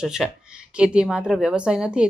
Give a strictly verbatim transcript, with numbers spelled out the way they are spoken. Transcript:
છે. ખેતી એ માત્ર વ્યવસાય નથી.